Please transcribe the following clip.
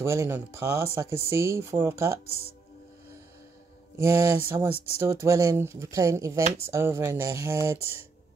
Dwelling on the past, I can see. Four of Cups. Yeah, someone's still dwelling, replaying events over in their head.